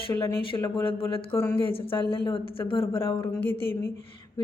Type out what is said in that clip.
हर्षूला आणि इशूला बोलत बोलत करून घ्यायचं चाललेलं होतं, तर भरभर आवरून घेते मी.